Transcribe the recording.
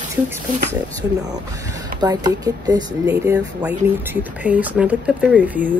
Too expensive, so no. But I did get this Native whitening toothpaste, and I looked up the reviews.